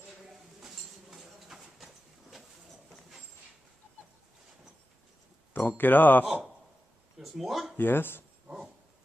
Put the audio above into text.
Don't get off. Oh, there's more? Yes. Oh.